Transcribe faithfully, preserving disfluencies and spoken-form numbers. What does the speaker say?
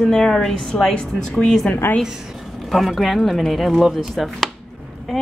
In there already sliced and squeezed and ice. Pomegranate lemonade. I love this stuff.